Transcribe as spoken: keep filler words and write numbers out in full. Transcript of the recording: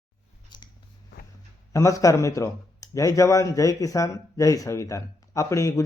નમસ્કાર મિત્રો, જય જવાન, જય કિસાન, જય સંવિધાન. આપણી.